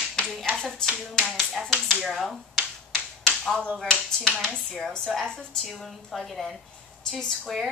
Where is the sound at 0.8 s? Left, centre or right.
Centre.